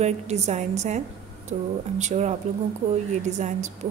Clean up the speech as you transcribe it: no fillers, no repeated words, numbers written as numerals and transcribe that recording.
Work designs हैं, तो I am sure आप लोगों को ये डिज़ाइंस।